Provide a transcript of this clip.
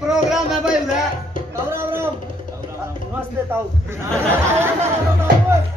Programme है भाई उरा। राम राम। नमस्ते ताऊ।